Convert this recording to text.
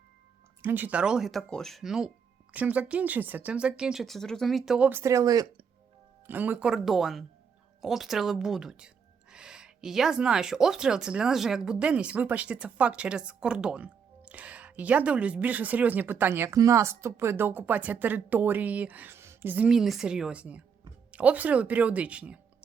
Інші тарологи також. Ну, чим закінчиться, тим закінчиться. Зрозумійте, обстріли, ми кордон. Обстріли будуть. І я знаю, що обстріл — це для нас вже як буденність, вибачте, це факт через кордон. Я дивлюсь більше серйозні питання, як наступи, деокупація території, зміни серйозні. Обстріли періодичні.